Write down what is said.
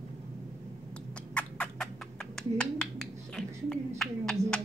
Akışım yine şey.